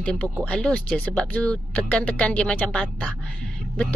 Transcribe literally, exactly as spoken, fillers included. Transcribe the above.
Pokok halus je sebab tu tekan-tekan dia macam patah. Betul.